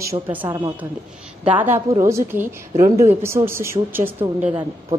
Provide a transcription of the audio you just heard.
Show ప్రసారం అవుతుంది. దాదాపు రోజుకి 2 ఎపిసోడ్స్ షూట్ చేస్తూ ఉండేదాన్ని.